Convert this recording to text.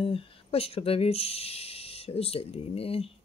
Başka da bir özelliğini.